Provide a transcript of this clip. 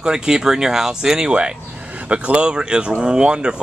Going to keep her in your house anyway. But Clover is wonderful.